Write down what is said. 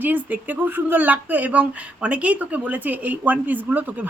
Jeans দেখতে খুব সুন্দর লাগতো এবং অনেকেই তোকে বলেছে এই ওয়ান পিসগুলো তোকে।